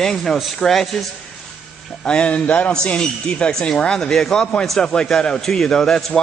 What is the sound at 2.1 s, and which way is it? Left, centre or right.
Speech, centre.